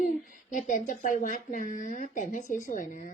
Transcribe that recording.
ยายแตนจะไปวัดนะ แต่งให้สวยๆนะ